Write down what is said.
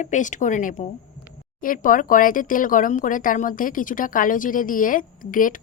Paste করে নেব। এরপর কড়াইতে তেল গরম করে তার মধ্যে কিছুটা কালো জিরে দিয়ে গ্রেট।